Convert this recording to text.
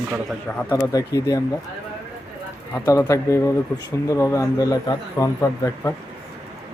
করা থাকবে। হাতাটা দেখিয়ে দিই আমরা। হাতাটা থাকবে এভাবে খুব সুন্দরভাবে umbrella cut, front part, back part.